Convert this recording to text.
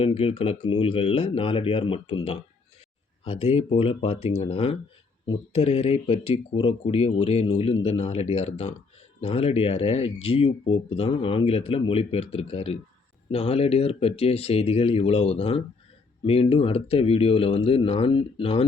கீழ்கணக்கு நூல்களில் நாலடியார் மட்டும்தான். அதே போல் பார்த்திங்கன்னா முத்தரையரை பற்றி கூறக்கூடிய ஒரே நூல் இந்த நாலடியார் தான். நாலடியாரை ஜியு போப்பு தான் ஆங்கிலத்தில் மொழிபெயர்த்திருக்காரு. நாலடியார் பற்றிய செய்திகள் இவ்வளவு தான். மீண்டும் அடுத்த வீடியோவில் வந்து நான்.